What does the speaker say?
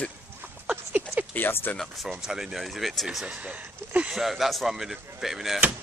He has done that before, I'm telling you, he's a bit too suspect. So that's why I'm in a bit of a